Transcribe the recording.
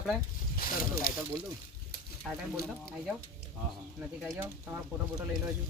આપણે કરશું. ટાઇટલ બોલ દઉં. આ ટાઈમ બોલ દો, આવી જાઓ. હા. નજીક આવી જાઓ, તમારો ફોટો બોટો લઈ લો હજુ.